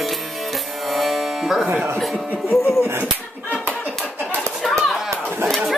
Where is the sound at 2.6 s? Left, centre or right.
Left.